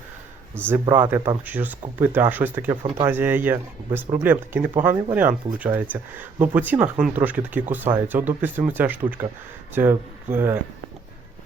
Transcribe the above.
Зібрати там чи скупити, а щось таке фантазія є. Без проблем, такий непоганий варіант виходить. Ну, по цінах вони трошки такі кусаються. От, допустимо, ця штучка. Це.